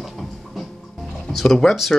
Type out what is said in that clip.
So the web server